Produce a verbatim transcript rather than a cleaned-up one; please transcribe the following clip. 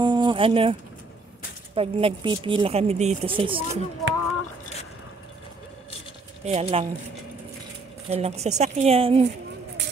Ano, pag nagpipila kami dito sa school. Kaya lang, kaya lang sasakyan.